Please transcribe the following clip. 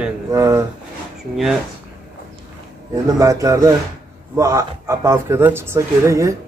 Endi. Ha. Shunga Endi maytlarda bu опалубка dan chiqsa kerak.